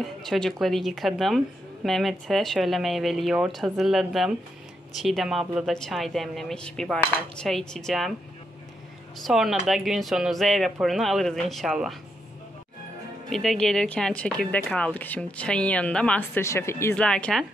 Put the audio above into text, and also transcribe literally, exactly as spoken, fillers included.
Çocukları yıkadım. Mehmet'e şöyle meyveli yoğurt hazırladım. Çiğdem abla da çay demlemiş. Bir bardak çay içeceğim. Sonra da gün sonu Z raporunu alırız inşallah. Bir de gelirken çekirdek aldık şimdi çayın yanında MasterChef'i izlerken.